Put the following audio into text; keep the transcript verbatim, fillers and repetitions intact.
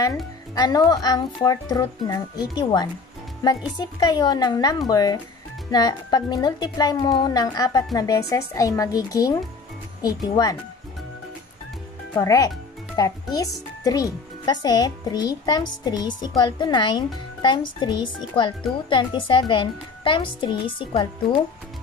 Ano ang fourth root ng eighty-one? Mag-isip kayo ng number na pag minultiply mo ng apat na beses ay magiging eighty-one. Correct. That is three. Kasi three times three is equal to nine times three is equal to twenty-seven times three is equal to